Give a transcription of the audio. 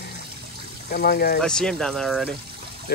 Come on, guys. I see him down there already.